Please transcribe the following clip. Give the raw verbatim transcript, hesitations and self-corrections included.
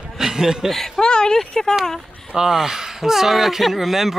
Wow, look at that. Ah, I'm sorry I couldn't remember.